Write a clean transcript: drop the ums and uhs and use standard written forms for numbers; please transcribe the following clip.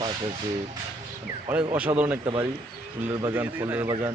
পাশে আছে অনেক অসাধারণ একটা বাড়ি, ফুলের বাগান, ফলের বাগান।